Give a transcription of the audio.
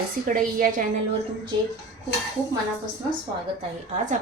Spicy कढई या चॅनलवर तुमचे खूप खूप मनापासून स्वागत आहे. आज.